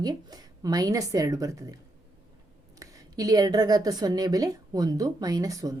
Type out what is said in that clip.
-2 ಬರ್ತದೆ. ಇಲ್ಲಿ ಎರಡರ ಘಾತ ಸೊನ್ನೆ ಬೆಲೆ ಒಂದು, -1.